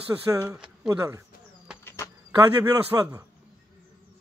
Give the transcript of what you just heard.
Ste se udali? Kad je bila svadba?